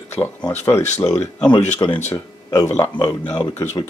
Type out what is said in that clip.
Clockwise fairly slowly, and we've just gone into overlap mode now because we've